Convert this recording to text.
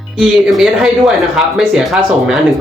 EMS ให้ด้วยนะครับ ไม่เสียค่าส่งนะ